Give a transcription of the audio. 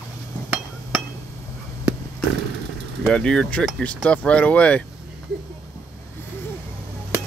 You gotta do your trick, your stuff right away.